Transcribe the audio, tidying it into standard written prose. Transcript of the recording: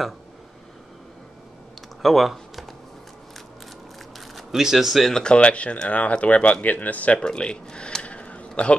Oh well. At least it's in the collection and I don't have to worry about getting this separately. I hope.